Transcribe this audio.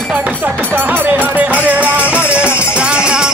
Krishna Krishna, Hare Hare, Hare Ram, Hare Ram, Ram.